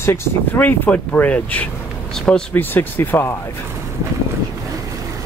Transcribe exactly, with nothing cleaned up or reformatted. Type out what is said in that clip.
sixty-three foot bridge. Supposed to be sixty-five.